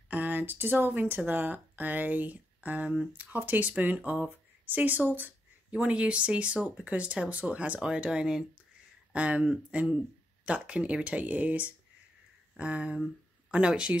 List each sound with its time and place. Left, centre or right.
0.1 s speech: right